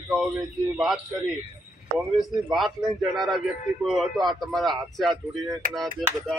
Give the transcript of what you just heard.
જે વાત કરી, કોંગ્રેસની વાત લઈને જનારા વ્યક્તિ કોઈ હોય તો આ તમારા હાથ સે હાથ જોડીના જે બધા.